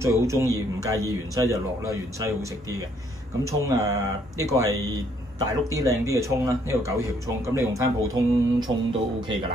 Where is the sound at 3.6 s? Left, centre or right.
Centre.